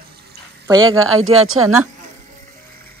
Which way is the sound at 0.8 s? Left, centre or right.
Right.